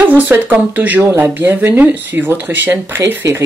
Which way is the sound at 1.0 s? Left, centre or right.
Right.